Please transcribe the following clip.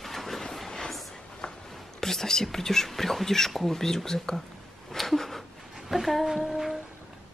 Представь себе, приходишь в школу без рюкзака. Пока!